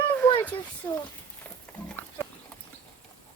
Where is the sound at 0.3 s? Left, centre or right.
Centre.